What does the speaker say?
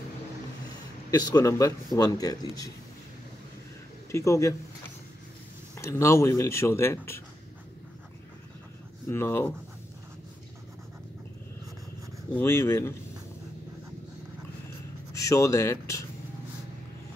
इसको नंबर 1 कह दीजिए। ठीक हो गया। Now we will show that, now we will show that।